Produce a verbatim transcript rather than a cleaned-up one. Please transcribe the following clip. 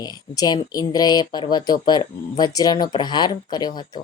જેમ ઇન્દ્રએ પર્વતો પર વજ્રનો પ્રહાર કર્યો હતો.